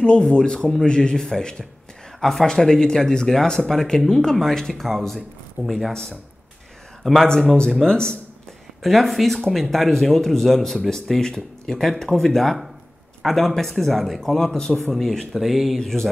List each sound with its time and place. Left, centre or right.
0.0 s speech: centre
7.0 s speech: centre
7.8 s speech: centre
8.8 s speech: centre